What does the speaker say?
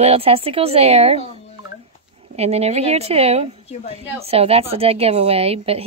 Little testicles there. And then over here too. So that's the dead giveaway, but